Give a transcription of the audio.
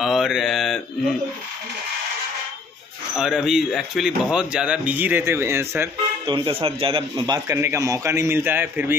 और अभी एक्चुअली बहुत ज़्यादा बिजी रहते हैं सर, तो उनके साथ ज़्यादा बात करने का मौका नहीं मिलता है। फिर भी।